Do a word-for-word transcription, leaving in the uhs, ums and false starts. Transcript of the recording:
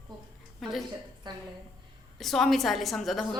खूप म्हणजे- आयुष्यात चांगलं आहे. स्वामीच आले समजा धावून.